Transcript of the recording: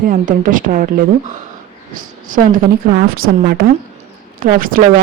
అంత ఇంట్రెస్ట్ రావట్లేదు. సో అందుకని క్రాఫ్ట్స్ అనమాట. క్రాఫ్ట్స్లో.